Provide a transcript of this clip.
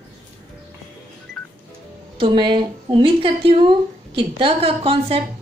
तो मैं उम्मीद करती हूँ कि द का कॉन्सेप्ट।